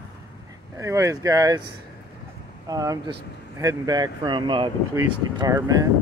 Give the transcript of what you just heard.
Anyways, guys, I'm just heading back from the police department.